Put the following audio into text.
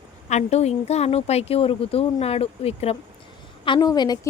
అంటూ ఇంకా అను పైకి ఒరుగుతూ ఉన్నాడు విక్రమ్. అను వెనక్కి.